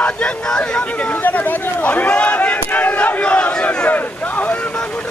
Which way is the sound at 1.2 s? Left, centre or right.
Left.